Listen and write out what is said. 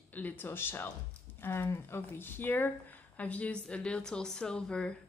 Little shell. And over here I've used a little silver